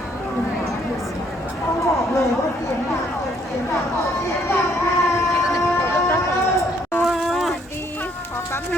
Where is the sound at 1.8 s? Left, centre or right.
Left.